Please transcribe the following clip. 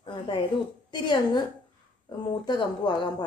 അതായത് ഒത്തിരി അങ്ങ് മൂത്ത കമ്പും ആകാൻ പാടില്ല.